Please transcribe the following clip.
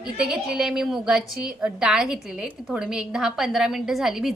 इथे घेतलेली आहे मी मुगाची डाळ घेतलेली आहे, ती थोडं मी एक 10-15 मिनिटं झाली.